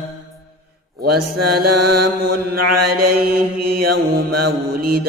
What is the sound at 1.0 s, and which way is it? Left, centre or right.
Mantra, right.